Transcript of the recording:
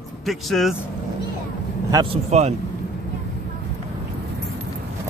Pictures. Have some fun.